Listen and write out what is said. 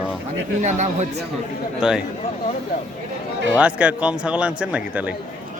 মানে কিনা দাম হচ্ছে। তাই তো আজকে কম ছাগল আনছেন নাকি তাহলে?